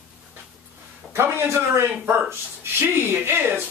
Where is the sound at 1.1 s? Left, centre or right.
Right.